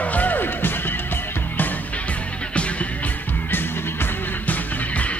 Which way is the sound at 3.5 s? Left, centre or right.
Left.